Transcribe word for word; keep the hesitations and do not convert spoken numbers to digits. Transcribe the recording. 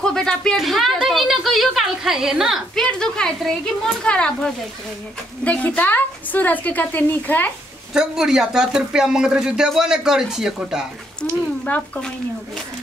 खो बेटा पेट दुखे दही न कहियो काल खाए ना, पेट दुखाइत रहे कि मन खराब भ जाइत रहे। देखी ता सूरज के कते नीक है। चुप बुढ़िया, तो रुपया मंगत रहे देबो ने करै छी एकोटा। हम्म बाप कमाई नहीं हो गई।